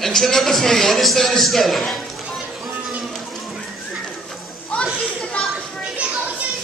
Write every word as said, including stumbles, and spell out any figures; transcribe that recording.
Entrant number three, Honest Ernest Sterling.